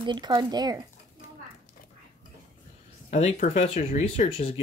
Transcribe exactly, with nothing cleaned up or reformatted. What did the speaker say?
Good card there. I think Professor's Research is good.